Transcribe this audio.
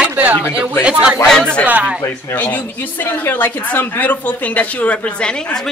Even the It's offensive. And you're sitting here like it's some beautiful thing that you're representing. It's